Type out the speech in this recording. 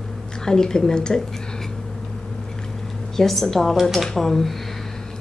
Highly pigmented. Yes, $1, but.